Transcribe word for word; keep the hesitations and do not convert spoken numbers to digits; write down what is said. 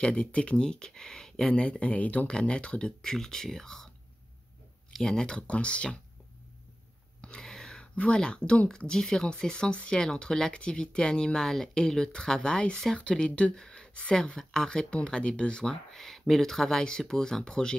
Qui a des techniques et, un être, et donc un être de culture et un être conscient. Voilà, donc différence essentielle entre l'activité animale et le travail. Certes, les deux servent à répondre à des besoins, mais le travail suppose un projet.